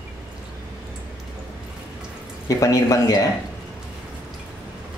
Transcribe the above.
ये पनीर बन गया है।